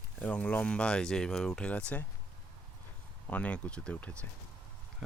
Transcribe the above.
এবং লম্বা এই যে এইভাবে উঠে গেছে, অনেক উঁচুতে উঠেছে।